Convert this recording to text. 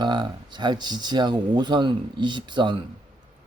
잘 지지하고 5선, 20선.